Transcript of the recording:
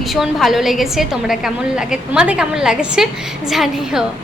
ভীষণ ভালো লেগেছে। তোমরা কেমন লাগে, তোমাদের কেমন লাগেছে জানিও।